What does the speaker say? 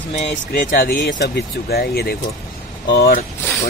इसमें स्क्रैच आ गई है, ये सब भीग चुका है, ये देखो। और।